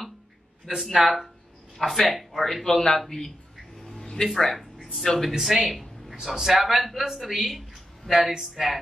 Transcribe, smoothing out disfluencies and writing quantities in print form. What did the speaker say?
Does not affect, or it will not be different. It will still be the same. So 7 plus 3, that is 10.